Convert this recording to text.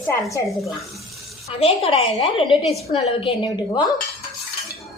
அரைச்சி எடுத்துக்கலாம். அதே கடாயில் 2 டீஸ்பூன் அளவுக்கு எண்ணெய் விட்டுக்குவோம்.